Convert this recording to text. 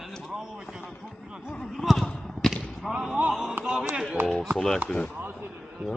Oo, sol ayak bir de.